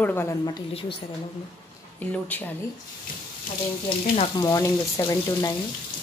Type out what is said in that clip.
ఊడవాలన్నమాట. ఇల్లు చూసారు ఎలా ఉందో, ఇల్లు ఊడ్చేయాలి. అదేంటి అంటే నాకు మార్నింగ్ 7 to 9.